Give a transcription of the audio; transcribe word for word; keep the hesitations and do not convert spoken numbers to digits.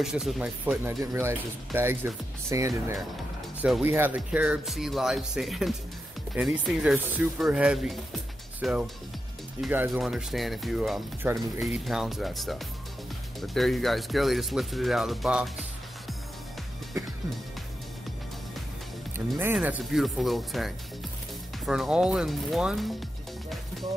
This with my foot and I didn't realize there's bags of sand in there. So we have the CaribSea live sand, and these things are super heavy. So you guys will understand if you um, try to move eighty pounds of that stuff. But there you guys go. They just lifted it out of the box. And man, that's a beautiful little tank. For an all-in-one.